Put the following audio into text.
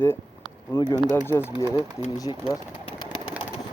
Bunu göndereceğiz bir yere, deneyecekler.